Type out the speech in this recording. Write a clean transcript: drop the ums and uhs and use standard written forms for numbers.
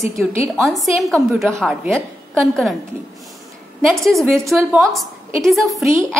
Executed on same computer hardware concurrently. Next is VirtualBox. It is a free